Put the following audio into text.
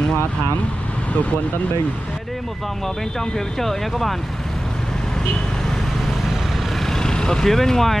Hòa Thám thuộc quận Tân Bình. Sẽ đi một vòng vào bên trong phía chợ nha các bạn. Ở phía bên ngoài.